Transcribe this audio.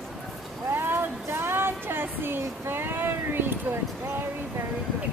Well done, Chelsea. Very good. Very, very good.